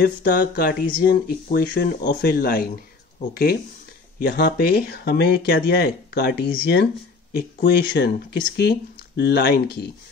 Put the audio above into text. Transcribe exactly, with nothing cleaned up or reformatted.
If the Cartesian equation of a line, okay, यहाँ पे हमें क्या दिया है, कार्टेशियन इक्वेशन किसकी, लाइन की।